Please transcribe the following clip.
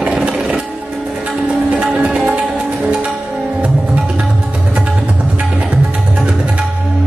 (no speech)